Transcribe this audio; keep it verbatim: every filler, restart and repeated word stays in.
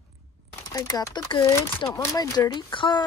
I got the goods. Don't mind my dirty car.